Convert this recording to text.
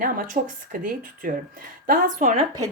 ama çok sıkı değil tutuyorum. Daha sonra